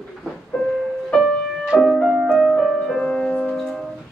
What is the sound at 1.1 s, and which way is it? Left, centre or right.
Music, centre.